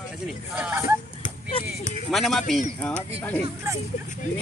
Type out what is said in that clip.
Kat sini. Mana Mak Pi? Ha, Mak Pi panggil.